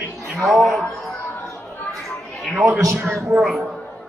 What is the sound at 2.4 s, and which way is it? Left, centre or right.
A man's voice, centre.